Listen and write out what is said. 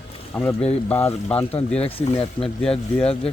আমরা বানটান দিয়ে রাখছি, নেট ম্যাট দিয়ে দিয়ে।